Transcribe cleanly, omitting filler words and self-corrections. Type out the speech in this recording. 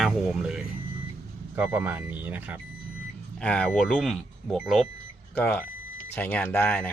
Home เลย ก็ประมาณนี้นะครับ volume บวกลบก็ใช้งานได้นะ